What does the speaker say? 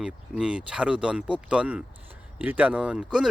이 자르던 뽑던 일단은 끈을.